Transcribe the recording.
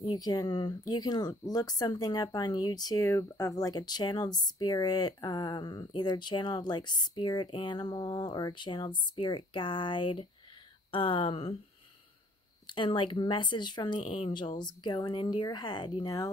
You can look something up on YouTube of like a channeled spirit, either channeled like spirit animal or channeled spirit guide, and like message from the angels going into your head, you know,